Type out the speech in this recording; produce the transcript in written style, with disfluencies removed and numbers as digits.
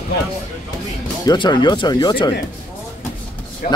Your turn, your turn, your turn.